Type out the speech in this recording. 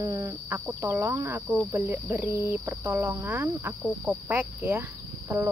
Aku tolong, aku beri pertolongan, aku kopek ya.